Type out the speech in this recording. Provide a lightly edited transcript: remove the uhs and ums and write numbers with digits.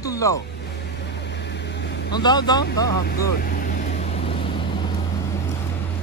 দাও দাও দাও দাও, হ্যাঁ, গুড।